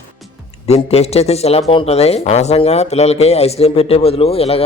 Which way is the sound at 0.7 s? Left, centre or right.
Left.